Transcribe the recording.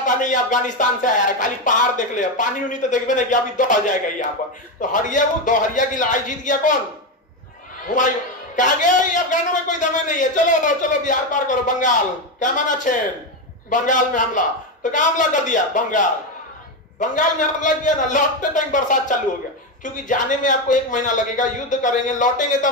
नहीं अफगानिस्तान से आया है, खाली पहाड़ देख ले, पानी उनी तो देखबे नहीं कि अभी दह जाएगा यहाँ पर। तो हरिया, वो दो हरिया की लड़ाई जीत गया कौन? हुमायूं। कहा गया ये अफगानों में कोई दमे नहीं है, चलो चलो बिहार पार करो, बंगाल। क्या माना छेन, बंगाल में हमला। तो क्या हमला कर दिया? बंगाल। बंगाल में हमला किया ना, लौटते टाइम बरसात चालू हो गया, क्योंकि जाने में आपको एक महीना लगेगा, युद्ध करेंगे, लौटेंगे तब।